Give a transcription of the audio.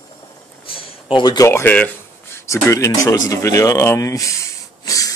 What we got here? It's a good intro to the video.